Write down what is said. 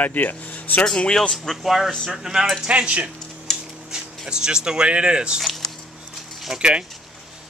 Idea. Certain wheels require a certain amount of tension. That's just the way it is. Okay?